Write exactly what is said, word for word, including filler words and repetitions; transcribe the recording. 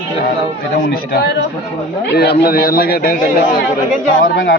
এটা উনিশটা। এই আপনার এর লাগে। Power bank.